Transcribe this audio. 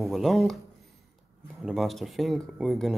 Move along. The Buster thing, we're gonna